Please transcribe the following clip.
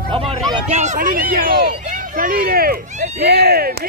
Vamos arriba, Tiago, salile, Tiago. ¡Salile! Bien, bien.